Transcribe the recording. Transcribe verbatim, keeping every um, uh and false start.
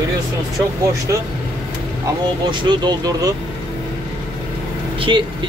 Görüyorsunuz çok boştu ama o boşluğu doldurdu. Ki.